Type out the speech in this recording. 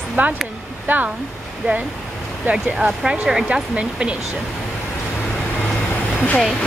Button down, then the pressure adjustment finish. Okay.